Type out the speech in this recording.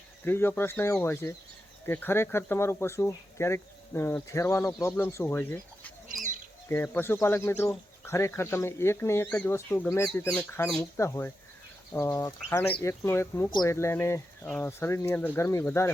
ત્રીજો પ્રશ્ન એવો હોય છે કે ખરેખર તમારું પશુ ક્યારેક થેરવાનો પ્રોબ્લેમ શું હોય છે? કે પશુપાલક મિત્રો, ખરેખર તમે એકને એક જ વસ્તુ ગમે તે તમે ખાણ મૂકતા હોય, ખાણ એકનો એક મૂકો એટલે એને શરીરની અંદર ગરમી વધારે.